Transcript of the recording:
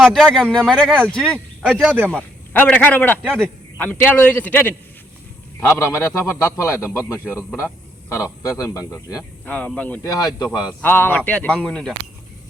টিয়া কেমনে মেরে খাইলছি? এই টিয়া দে আমার। হ্যাঁ বেটা, খারো বেটা। টিয়া দে। আমি টিয়া লই যেতেছি, টিয়া দিন। থাপড়া মারিয়া থাপড় দাঁত ফালাই দেম, বদমাশি হরস বেটা। খারাপ পেঁচা আমি বাংতাছি। হ্যাঁ। হ্যাঁ, বাঙ্গুন। তে হাই তো ফাস। হ্যাঁ, আমার টিয়া দিন। বাঙ্গুনি টিয়া।